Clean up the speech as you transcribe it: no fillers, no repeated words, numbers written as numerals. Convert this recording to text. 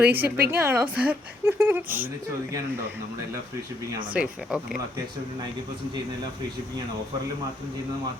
Free shipping ആണോ sir? അതിനെ ചോദിക്കാനുണ്ടോ? നമ്മുടെ എല്ലാം ഫ്രീ ഷിപ്പിംഗ് ആണ്. Free, okay. നമ്മൾ അത്യാവശ്യം ഒരു 90% ചെയ്യുന്ന എല്ലാം ഫ്രീ ഷിപ്പിംഗ് ആണ്. ഓഫറിൽ മാത്രം ചെയ്യുന്നത് മാത്രം.